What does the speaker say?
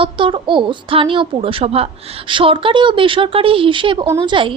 দপ্তর ও স্থানীয় পুরসভা। সরকারি ও বেসরকারি হিসেব অনুযায়ী।